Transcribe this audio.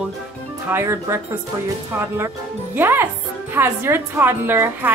Tired breakfast for your toddler? Yes! Has your toddler had